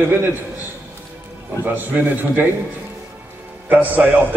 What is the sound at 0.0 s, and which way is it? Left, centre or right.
Speech, right.